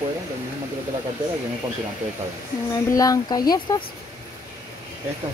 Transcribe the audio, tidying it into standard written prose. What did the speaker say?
Cuero, del mismo material de la cartera, viene con tirante de cadena. Una blanca. ¿Y estas? Estas.